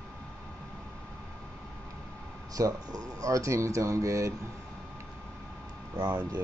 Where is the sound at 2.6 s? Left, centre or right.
Right.